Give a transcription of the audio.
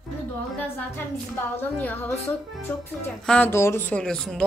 Doğalgaz zaten bizi bağlamıyor. Hava çok, çok sıcak. Ha, doğru söylüyorsun.